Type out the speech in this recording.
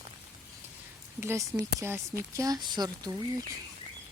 Для сміття. Сміття сортують.